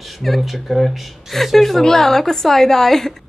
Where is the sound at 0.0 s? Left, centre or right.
Centre.